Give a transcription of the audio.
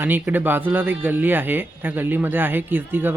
आणि इकडे बाजूलाच एक गल्ली आहे, त्या गल्लीमध्ये आहे कीर्तिकर.